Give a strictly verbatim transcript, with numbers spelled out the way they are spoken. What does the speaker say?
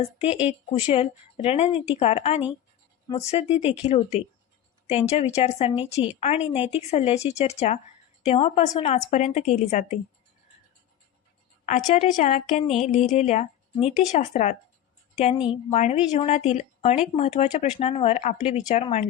ते एक कुशल रणनीतिकार आणि मुत्सद्दी देखील होते. त्यांच्या विचारसरणीची आणि नैतिक सल्ल्याची चर्चा तेव्हापासून आजपर्यंत केली जाते. आचार्य चाणक्यांनी लिहिलेल्या नीतिशास्त्रात त्यांनी मानवी जीवनातील अनेक महत्त्वाच्या प्रश्नांवर आपले विचार मांडले.